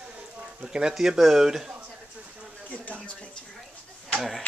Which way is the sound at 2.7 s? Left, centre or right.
Left.